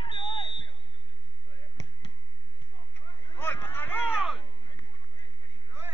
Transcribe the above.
¡Gol! ¡Pasó la línea!